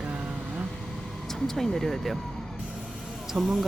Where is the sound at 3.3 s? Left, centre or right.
Centre.